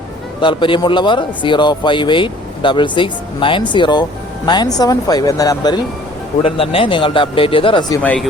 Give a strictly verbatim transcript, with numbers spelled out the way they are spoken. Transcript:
താല്പര്യമുള്ളവർ zero five eight double six nine zero nine seven five എന്ന നമ്പറിൽ ഉടൻ തന്നെ നിങ്ങളുടെ അപ്ഡേറ്റ് ചെയ്ത റെസ്യൂം അയക്കുക.